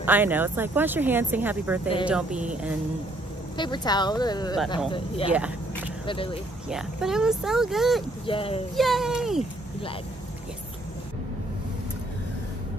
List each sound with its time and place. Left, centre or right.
0.0 s speech: centre
3.5 s speech: centre
5.3 s speech: centre
6.0 s speech: centre
6.7 s speech: centre
8.3 s speech: centre
8.7 s speech: centre